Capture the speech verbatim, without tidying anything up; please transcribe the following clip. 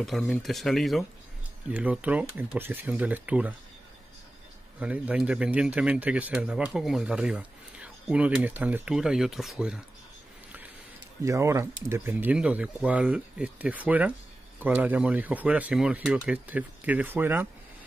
Totalmente salido y el otro en posición de lectura, ¿vale? Da independientemente que sea el de abajo como el de arriba. Uno tiene que estar en lectura y otro fuera. Y ahora, dependiendo de cuál esté fuera, cuál hayamos elegido fuera, si hemos elegido que este quede fuera,